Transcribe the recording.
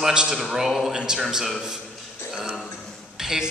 Much to the role in terms of pathos.